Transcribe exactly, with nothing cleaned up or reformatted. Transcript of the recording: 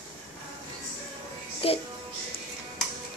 Good.